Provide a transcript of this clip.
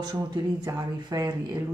Possono utilizzare i ferri e